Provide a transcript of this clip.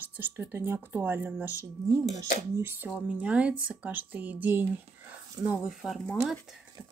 Кажется, что это не актуально в наши дни. В наши дни все меняется, каждый день новый формат.